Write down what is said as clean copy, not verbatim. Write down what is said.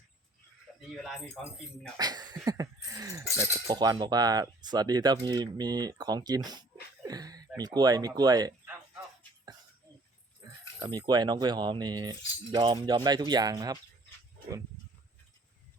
สวัสดีเวลามีของกินครับ แต่พ่อควานบอกว่าสวัสดีถ้ามีของกิน มีกล้วยมีกล้วย เอ้าเอ้า ถ้ามีกล้วยน้องกล้วยหอมนี่ยอมได้ทุกอย่างนะครับคุณ